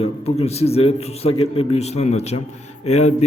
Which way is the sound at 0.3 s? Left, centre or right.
Left.